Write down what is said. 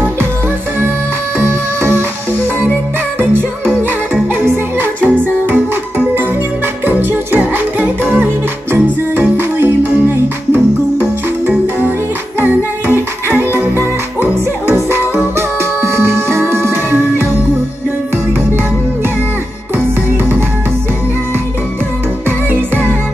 Đưa dâu mai đây ta về chung nhà, em sẽ lo trồng rau, nấu những bát cơm chiều chờ anh thế thôi. Chân rơi vui mừng ngày mình cùng chung đôi, là ngày 25 ta uống rượu giao bôi. Mình ở bên nhau cuộc đời vui lắm nha, cuộc dây tơ duyên hai đứa thương tới ra.